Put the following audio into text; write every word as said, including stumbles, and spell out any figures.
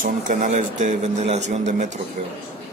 Son canales de ventilación de metro, creo.